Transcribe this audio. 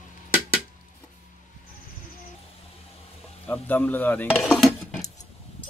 अब दम लगा देंगे।